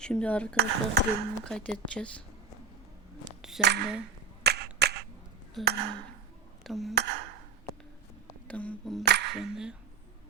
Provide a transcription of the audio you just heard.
Şimdi arkadaşlar, görünümü kaydedeceğiz. Düzenle. Tamam. Tamam, bunu da düzenle.